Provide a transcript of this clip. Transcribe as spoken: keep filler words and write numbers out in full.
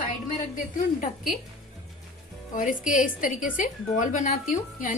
Side में रख देती हूँ ढक के और इसके इस तरीके से बॉल बनाती हूँ। यानी।